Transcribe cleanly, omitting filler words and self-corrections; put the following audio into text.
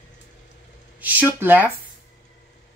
Shoot left.